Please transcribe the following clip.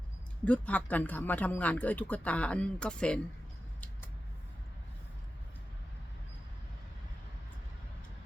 หยุดพักกันค่ะ มาทำงานกับไอ้ตุ๊กตาอันกับแฟน